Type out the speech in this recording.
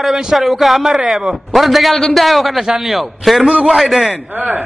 Rabin sharcigu kaama reebo. War dagaal gundaha oo ka dhashaaniyow. Reer Mudug waxay dhaheen.